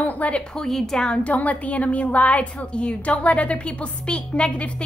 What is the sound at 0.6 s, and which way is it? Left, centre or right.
Speech, centre.